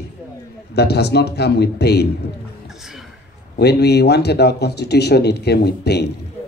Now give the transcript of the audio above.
That has not come with pain. When we wanted our constitution, it came with pain.